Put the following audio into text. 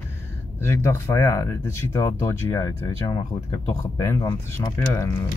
Dus ik dacht van ja, dit ziet er wel dodgy uit, weet je wel. Maar goed, ik heb toch gepind, want snap je? En